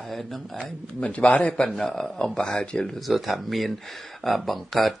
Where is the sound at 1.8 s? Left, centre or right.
Centre.